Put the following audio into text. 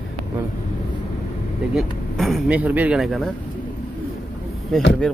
Mana. Lekin mehr bergan ekan, ha? Mehr berib.